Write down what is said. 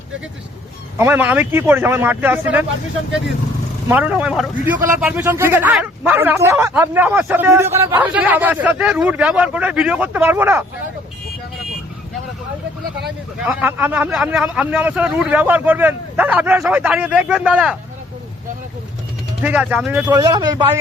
আমি কি করেছি? আমায় মারতে আসছিলেন? পারমিশন কে দিয়েছে? মারুন আমায়, মারুন। ভিডিও করার পারমিশন কে? ঠিক আছে, মারুন। আপনি আমার সাথে রুট ব্যবহার করে ভিডিও করতে পারবো না। আপনি আমার সাথে রুট ব্যবহার করবেন দাদা, আপনারা সবাই দাঁড়িয়ে দেখবেন দাদা। ঠিক আছে, আপনি চলে যান, আমি এই বাইক।